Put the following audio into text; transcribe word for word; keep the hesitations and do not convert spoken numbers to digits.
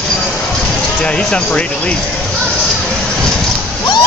Yeah, he's done for eight at least.